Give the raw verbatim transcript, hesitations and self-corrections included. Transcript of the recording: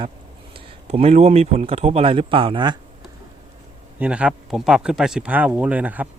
ผมไม่รู้ว่ามีผลกระทบอะไรหรือเปล่านะ นี่นะครับ ผมปรับขึ้นไป สิบห้า โวลต์เลยนะครับ